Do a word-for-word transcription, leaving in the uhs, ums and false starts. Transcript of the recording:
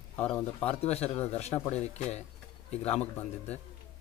ಅವರ ಒಂದು ಪಾರ್ಥಿವ ಶರೀರದ ದರ್ಶನ ಪಡೆಯೋದಕ್ಕೆ ಈ ಗ್ರಾಮಕ್ಕೆ ಬಂದಿದ್ದೆ.